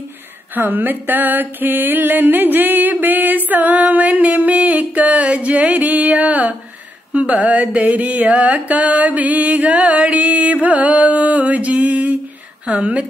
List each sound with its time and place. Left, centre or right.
0.6 s music: right
7.1 s mantra: right
12.6 s a woman's voice: right